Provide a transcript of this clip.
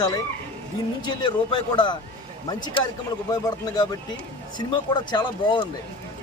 దీని నుంచి వెళ్ళే రూపాయి కూడా మంచి కార్యక్రమాలకు ఉపయోగపడుతుంది కాబట్టి సినిమా కూడా చాలా బాగుంది.